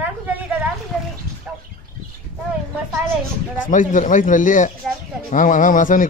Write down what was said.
Mei tum le. Ang ma sani.